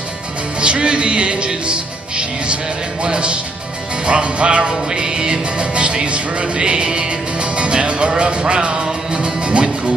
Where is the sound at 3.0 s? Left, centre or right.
Right.